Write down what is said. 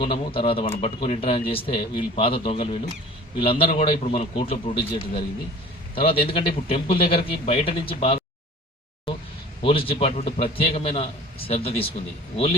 ఉన్నాము. తర్వాత వాళ్ళని పట్టుకొని ఇంటరాక్ట్ చేస్తే వీళ్ళు పాత దొంగలు. వీళ్ళందరూ కూడా ఇప్పుడు మనం కోర్టులో ప్రొడ్యూస్ చేయడం జరిగింది. తర్వాత ఎందుకంటే ఇప్పుడు టెంపుల్ దగ్గరికి బయట నుంచి బాగా పోలీస్ డిపార్ట్మెంట్ ప్రత్యేకమైన శ్రద్ధ తీసుకుంది. ఓన్లీ.